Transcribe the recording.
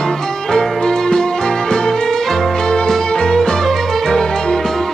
(no speech)